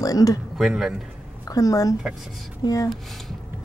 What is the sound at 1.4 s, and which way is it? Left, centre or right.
A woman's voice, left.